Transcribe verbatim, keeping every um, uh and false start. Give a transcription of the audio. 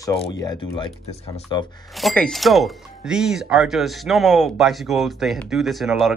So yeah, I do like this kind of stuff. Okay, so these are just normal bicycles. They do this in a lot of